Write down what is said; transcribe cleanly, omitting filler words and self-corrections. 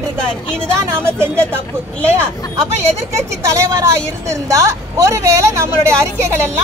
இருக்காரு. இதுதான் நாம செஞ்ச தப்பு இல்லையா? அப்ப எதிர்க்கட்சி தலைவரா இருந்திருந்தா ஒருவேளை நம்மளுடைய அறிக்கைகள் எல்லாம்.